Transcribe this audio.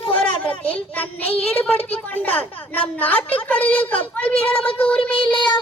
போராட்டத்தில் தன்னை ஈடுபடுத்திக் கொண்டார். நம் நாட்டுக்கடலில் கப்பல் விட நமக்கு உரிமை இல்லையா?